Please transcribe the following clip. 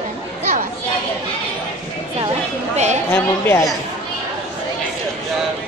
Sawa. Sawa, mpe. Mwambie aje.